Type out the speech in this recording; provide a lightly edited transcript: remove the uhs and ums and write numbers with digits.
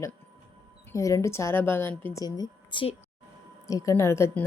ఇవి రెండు చాలా బాగా అనిపించింది. ఛీ! ఇక్కడ.